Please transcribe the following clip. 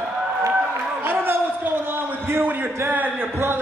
I don't know what's going on with you and your dad and your brother.